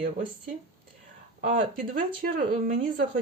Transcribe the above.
А під вечір мені захотілося.